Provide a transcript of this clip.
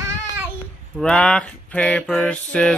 Rock, paper, scissors.